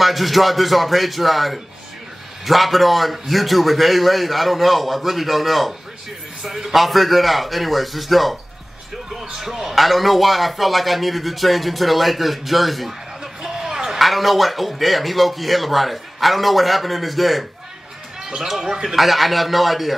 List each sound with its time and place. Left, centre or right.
0.0 s speech: centre
13.2 s a sound: centre
13.8 s speech: centre
18.2 s a sound: centre
18.5 s speech: centre
18.9 s speech: centre